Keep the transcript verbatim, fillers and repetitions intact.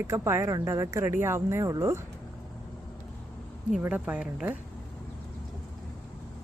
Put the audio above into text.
ഒക്കെ പയറുണ്ട്, അതൊക്കെ റെഡി ആവുന്നേ ഉള്ളൂ. ഇനി ഇവിടെ പയറുണ്ട്.